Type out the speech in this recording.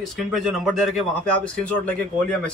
Screen पे जो number दे रखे वहाँ पे आप स्क्रीनशॉट लेके कॉल या मैसेज।